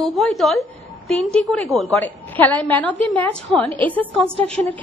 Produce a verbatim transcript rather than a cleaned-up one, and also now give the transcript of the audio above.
উভয় দল তিনটি করে গোল করে। খেলায় man of the match হন এস এস কনস্ট্রাকশনের।